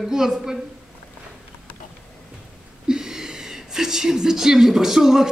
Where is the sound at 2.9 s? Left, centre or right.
Centre.